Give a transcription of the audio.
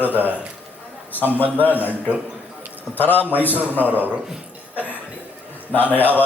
ಸಂಬಂಧ ನಂಟು ಒಂಥರ ಮೈಸೂರಿನವರವರು. ನಾನು ಯಾವ.